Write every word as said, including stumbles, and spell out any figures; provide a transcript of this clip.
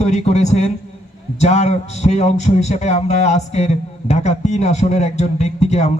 তৈরি করেছেন, যার সেই অংশ হিসেবে আমরা আজকের ঢাকা তিন আসনের একজন ব্যক্তিকে আমরা।